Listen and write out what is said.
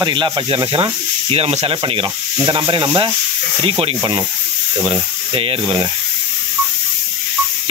இல்லாத பட்சத்தில் என்ன செய்யலாம், இதை நம்ம செலக்ட் பண்ணிக்கிறோம். இந்த நம்பரை நம்ம ரீகோடிங் பண்ணணும். இது பாருங்க, ஏ இருக்கு பாருங்க.